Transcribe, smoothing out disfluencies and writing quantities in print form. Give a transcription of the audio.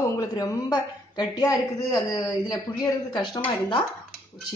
உங்களுக்கு ரொம்ப கட்டியாக இருக்குது, அது இதில் புழியறது கஷ்டமாக இருந்தால்.